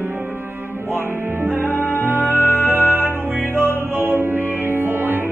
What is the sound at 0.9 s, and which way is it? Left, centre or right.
Music, right.